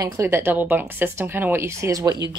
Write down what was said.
Include that double bunk system, kind of what you see is what you